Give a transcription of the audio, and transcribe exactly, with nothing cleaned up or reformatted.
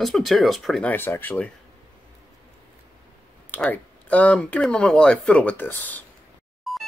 This material is pretty nice, actually. Alright, um, give me a moment while I fiddle with this.